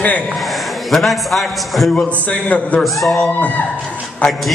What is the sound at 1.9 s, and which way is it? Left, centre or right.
A man's voice, left.